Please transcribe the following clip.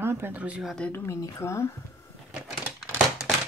Pentru ziua de duminică.